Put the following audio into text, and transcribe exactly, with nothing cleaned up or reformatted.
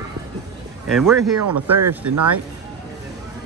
And we're here on a Thursday night.